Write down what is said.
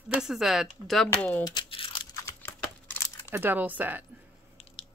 This is a double set.